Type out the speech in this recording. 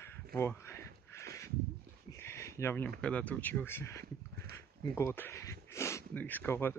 Во. Я в нем когда-то учился. Год. На экскаватор.